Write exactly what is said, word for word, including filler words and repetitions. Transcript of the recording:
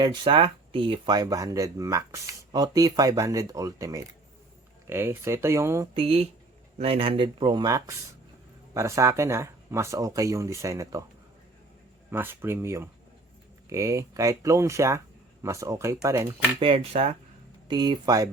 Sa T five hundred Max o T five hundred Ultimate. Okay, so ito yung T nine hundred Pro Max. Para sa akin ha, mas okay yung design na to. Mas premium. Okay, kahit clone siya, mas okay pa rin compared sa T five.